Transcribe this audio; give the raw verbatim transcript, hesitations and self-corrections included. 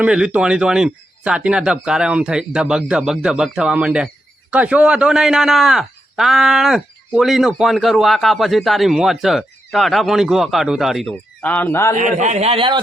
મેલ્યું તોણી તોણી છાતીના ધબકારા આમ થઈ ધબક ધબક ધબક થવા માંડે. કશો વાંધો નહીં નાના, તાણ પોલીસનો ફોન કરું આ કા પછી તારી મોત છે. ટાઢા પાણી ગોવા કાઢું તારી તો તાણ ના લે. હેડ હેડ હેડ.